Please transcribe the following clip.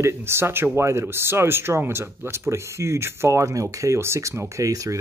It in such a way that it was so strong, let's put a huge 5mm key or 6mm key through.